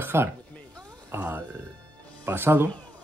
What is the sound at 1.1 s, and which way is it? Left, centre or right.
Speech, right.